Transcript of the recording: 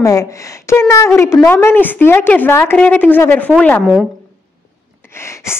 Και να αγρυπνώ με νηστεία και δάκρυα για την ξαδερφούλα μου.